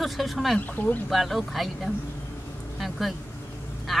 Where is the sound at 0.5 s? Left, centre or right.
Left.